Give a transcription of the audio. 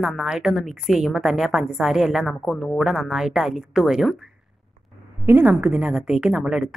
നന്നായിട്ടൊന്ന് മിക്സ് ചെയ്യുമ്പോൾ തന്നെ ആ പഞ്ചസാരയെല്ലാം നമുക്കൊന്നുകൂടെ നന്നായിട്ട് അലിത്ത് വരും. ഇനി നമുക്കിതിനകത്തേക്ക് നമ്മളെടുത്ത്